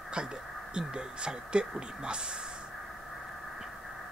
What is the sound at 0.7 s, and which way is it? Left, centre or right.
Speech, right.